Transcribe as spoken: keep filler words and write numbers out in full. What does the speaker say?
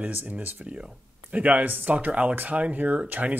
Is in this video. Hey guys, it's Doctor Alex Heyne here, Chinese